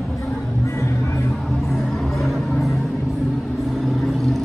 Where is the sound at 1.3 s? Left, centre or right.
Centre.